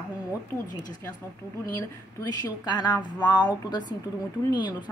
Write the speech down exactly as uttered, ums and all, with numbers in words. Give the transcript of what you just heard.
Arrumou tudo, gente. As crianças estão tudo lindas, tudo estilo carnaval, tudo assim, tudo muito lindo, sabe?